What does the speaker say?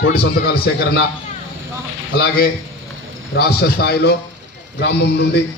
కోటి సంతకాల సేకరణ, అలాగే రాష్ట్ర స్థాయిలో గ్రామం నుండి.